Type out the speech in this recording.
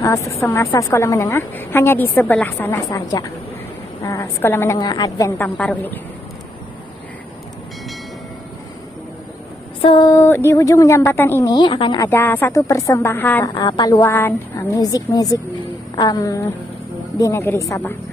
Semasa sekolah menengah hanya di sebelah sana saja. Sekolah Menengah Advent Tamparuli. So, di hujung jambatan ini akan ada satu persembahan paluan muzik-muzik di negeri Sabah.